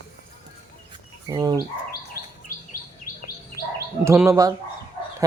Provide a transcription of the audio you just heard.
ধন্যবাদ।